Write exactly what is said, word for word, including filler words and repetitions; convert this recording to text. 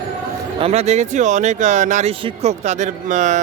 আমরা দেখেছি অনেক আহ, নারী শিক্ষক তাদের আহ,